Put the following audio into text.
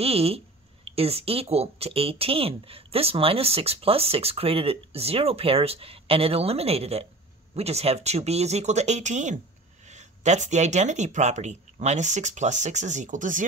Is equal to 18. This minus 6 plus 6 created 0 pairs and it eliminated it. We just have 2b is equal to 18. That's the identity property. Minus 6 plus 6 is equal to 0.